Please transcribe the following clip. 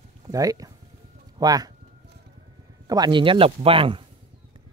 Đấy, hoa. Các bạn nhìn nhá, lộc vàng.